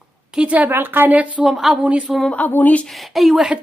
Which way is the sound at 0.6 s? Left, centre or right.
Right.